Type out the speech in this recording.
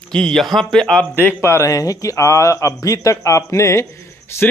कि यहाँ पे आप देख पा रहे हैं कि अभी तक आपने सिर्फ।